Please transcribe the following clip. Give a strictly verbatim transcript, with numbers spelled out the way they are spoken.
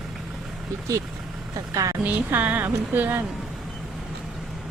พิจิตรการนี้ค่ะเพื่อนๆ